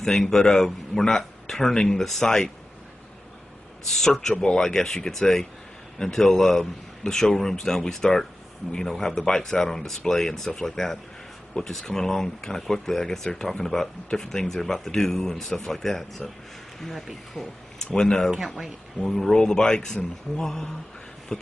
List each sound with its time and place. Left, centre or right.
0.0 s speech: centre
3.9 s speech: centre
17.9 s speech: centre
18.9 s speech: centre
20.3 s speech: centre
21.3 s a sound: centre